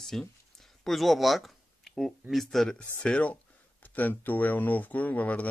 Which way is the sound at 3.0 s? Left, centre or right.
Left.